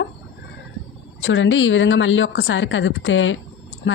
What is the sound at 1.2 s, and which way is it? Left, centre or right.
Speech, left.